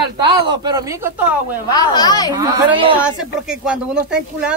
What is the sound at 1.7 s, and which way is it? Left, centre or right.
Speech, centre.